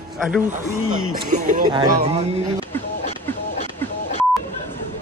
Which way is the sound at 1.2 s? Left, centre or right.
Right.